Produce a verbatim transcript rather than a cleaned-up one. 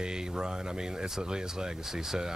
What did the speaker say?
Run. I mean, it's Aaliyah's legacy, so.